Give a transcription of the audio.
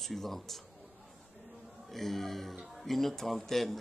Suivante. Et une trentaine.